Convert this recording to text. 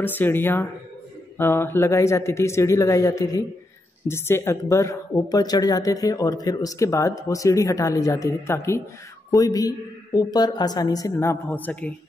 सीढ़ियाँ लगाई जाती थी, सीढ़ी लगाई जाती थी, जिससे अकबर ऊपर चढ़ जाते थे और फिर उसके बाद वो सीढ़ी हटा ली जाती थी ताकि कोई भी ऊपर आसानी से ना पहुंच सके।